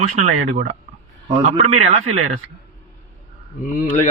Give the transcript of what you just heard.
Emotional అయ్యాడు కూడా. అప్పుడు మీరు ఎలా ఫీల్ అయ్యారు అసలు? లైక్.